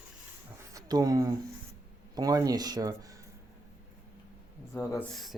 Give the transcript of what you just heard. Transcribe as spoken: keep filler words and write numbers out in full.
В тому плані, що зараз.